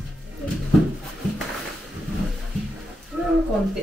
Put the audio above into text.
No, konti.